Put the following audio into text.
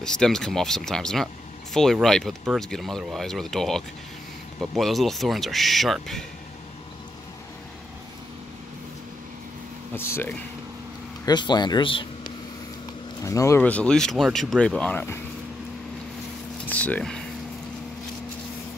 The stems come off sometimes. They're not fully ripe, but the birds get them otherwise, or the dog. But boy, those little thorns are sharp. Let's see. Here's Flanders. I know there was at least one or two Breba on it. Let's see.